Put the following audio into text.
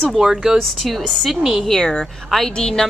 Award goes to Sydney here, ID number.